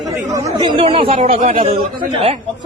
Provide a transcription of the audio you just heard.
ഇത് എന്തുകൊണ്ടാണ് സാർ ഇവിടെ മാറ്റാത്തത്?